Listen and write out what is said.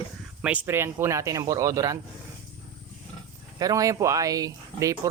May sprayan po natin ng bore odorant. Pero ngayon po ay day 4.